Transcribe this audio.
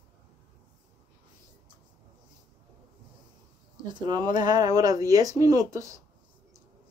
Esto lo vamos a dejar ahora 10 minutos.